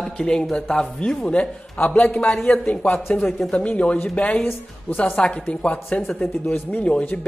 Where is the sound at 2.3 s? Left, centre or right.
Centre.